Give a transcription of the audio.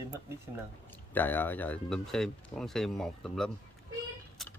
Hết biết sim nào. Trời ơi trời, tùm lum sim, con sim một tùm lum.